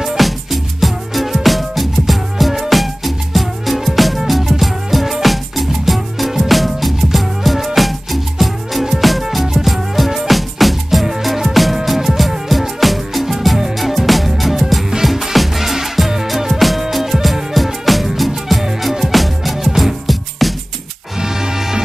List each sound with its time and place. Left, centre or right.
0.0 s music: centre
21.2 s music: centre